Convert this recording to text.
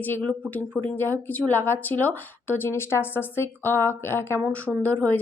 যেগুলো putting footing যাই হোক কিছু লাগাচ্ছিল, তো জিনিসটা আস্তে আস্তে কেমন সুন্দর হয়ে।